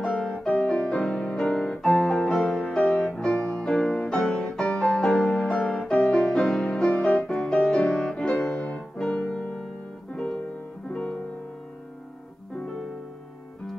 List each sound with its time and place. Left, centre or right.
0.5 s music: centre